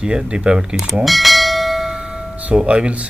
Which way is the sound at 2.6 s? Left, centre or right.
Right.